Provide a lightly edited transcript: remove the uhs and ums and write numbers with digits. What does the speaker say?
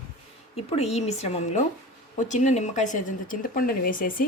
ఇప్పుడు ఈ మిశ్రమంలో ఓ చిన్న నిమ్మకాయ సైజంత చింతపండుని వేసేసి.